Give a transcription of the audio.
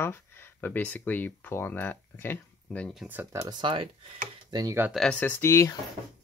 Off, but basically you pull on that, okay, and then you can set that aside. Then you got the SSD.